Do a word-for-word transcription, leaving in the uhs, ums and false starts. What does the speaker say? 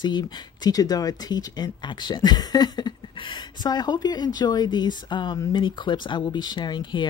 See Teacher Dora teach in action. So I hope you enjoy these um, mini clips I will be sharing here.